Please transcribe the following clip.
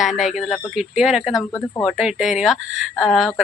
Hand അയക്കത്തുള്ളൂ. അപ്പോൾ കിട്ടിയവരൊക്കെ നമുക്കൊന്ന് photo ഇട്ട് തരിക.